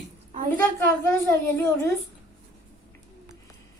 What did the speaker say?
Bir dakika arkadaşlar, geliyoruz.